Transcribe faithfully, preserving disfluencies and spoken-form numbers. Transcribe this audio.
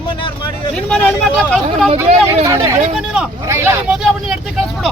ನಿನ್ ಮನೆ ಹೆಣ್ಮಕ್ಳ ಕಳ್ಸ್ಬಿಡು. ನೀನು. ಇಲ್ಲ, ನಿನ್ ಮದುವೆ ಆಗ್ಬಿಟ್ಟು ಹೆಂಡ್ತಿ ಕಳ್ಸ್ಬಿಡು.